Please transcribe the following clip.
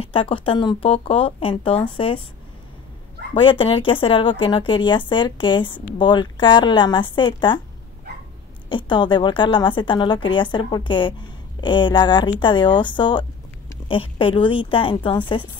Está costando un poco, entonces voy a tener que hacer algo que no quería hacer, que es volcar la maceta. Esto de volcar la maceta no lo quería hacer porque la garrita de oso es peludita, entonces.